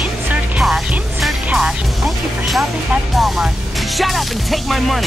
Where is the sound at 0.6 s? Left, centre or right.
Centre.